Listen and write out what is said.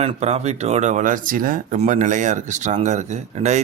And ப்ராஃபிட்டோட வளர்ச்சியில் ரொம்ப நிலையாக இருக்குது, ஸ்ட்ராங்காக இருக்குது.